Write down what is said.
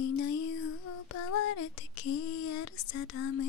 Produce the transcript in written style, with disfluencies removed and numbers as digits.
ない奪われて消える定め。